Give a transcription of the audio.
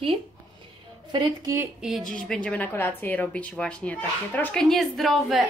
Frytki i dziś będziemy na kolację robić właśnie takie troszkę niezdrowe,